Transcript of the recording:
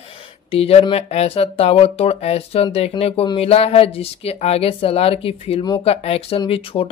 Teaser में ऐसा ताबड़तोड़ एक्शन देखने को मिला है जिसके आगे सलार की फिल्मों का एक्शन भी छोटा।